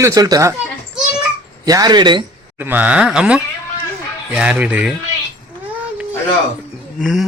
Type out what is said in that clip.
சொல்லிட்டா. யார் வீடு? அம்மு, யார் வீடு? ஹலோ.